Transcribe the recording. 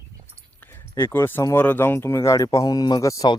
एक वेळ समोर जाऊन तुम्ही गाडी पाहून मगच सौदा.